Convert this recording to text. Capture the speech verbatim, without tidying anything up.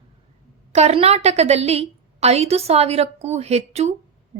ಕರ್ನಾಟಕದಲ್ಲಿ ಐದು ಸಾವಿರಕ್ಕೂ ಹೆಚ್ಚು.